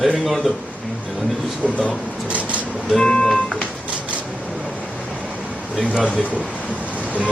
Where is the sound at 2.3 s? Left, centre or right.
Right.